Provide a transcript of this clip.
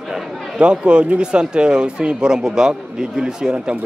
Donc ñu ngi sant suñu borom bu baax, di julli si yonentam.